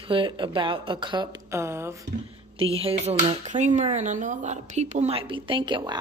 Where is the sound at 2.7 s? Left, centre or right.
Right.